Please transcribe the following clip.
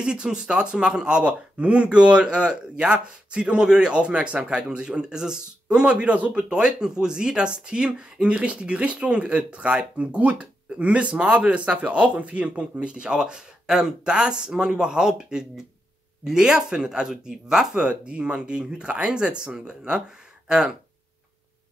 Sie zum Star zu machen, aber Moon Girl, ja, zieht immer wieder die Aufmerksamkeit um sich und es ist immer wieder so bedeutend, wo sie das Team in die richtige Richtung treibt. Gut, Miss Marvel ist dafür auch in vielen Punkten wichtig, aber dass man überhaupt Leer findet, also die Waffe, die man gegen Hydra einsetzen will, ne?